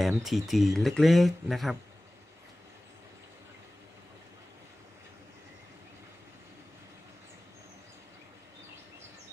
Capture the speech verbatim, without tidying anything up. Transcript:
มถี่ๆเล็กๆนะครับ